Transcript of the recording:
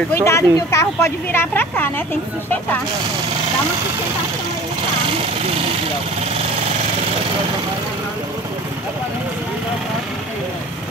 Cuidado que o carro pode virar pra cá, né? Tem que sustentar. Dá uma sustentação aí no carro.